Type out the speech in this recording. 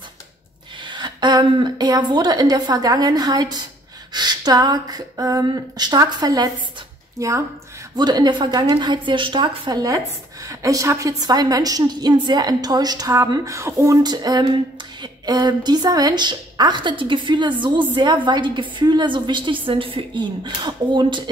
Er wurde in der Vergangenheit stark verletzt, ja, wurde in der Vergangenheit sehr stark verletzt. Ich habe hier zwei Menschen, die ihn sehr enttäuscht haben und dieser Mensch achtet die Gefühle so sehr, weil die Gefühle so wichtig sind für ihn. Und